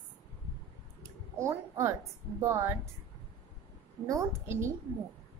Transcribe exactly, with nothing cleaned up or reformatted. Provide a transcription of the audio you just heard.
On earth, but not any more.